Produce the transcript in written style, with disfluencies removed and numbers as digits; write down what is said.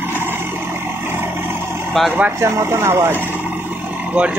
বাঘ বাচ্চার মতন আওয়াজ, গর্জন।